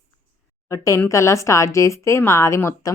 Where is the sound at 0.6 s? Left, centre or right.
Left.